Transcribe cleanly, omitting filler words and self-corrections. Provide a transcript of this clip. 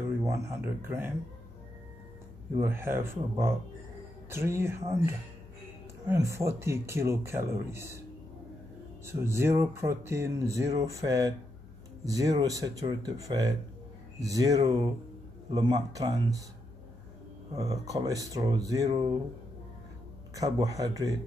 Every 100 gram, you will have about 340 kilocalories. So zero protein, zero fat, zero saturated fat, zero lemak trans, cholesterol zero, carbohydrate.